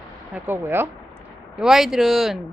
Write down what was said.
갈 거고요. 이 아이들은.